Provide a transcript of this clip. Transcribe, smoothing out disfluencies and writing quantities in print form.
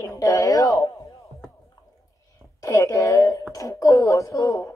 인데요. 되게 두꺼워서.